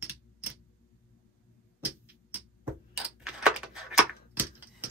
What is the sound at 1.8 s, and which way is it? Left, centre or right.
Music, centre.